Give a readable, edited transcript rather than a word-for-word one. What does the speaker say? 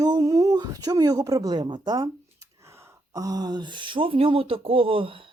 В чому його проблема? Та? Що в ньому такого?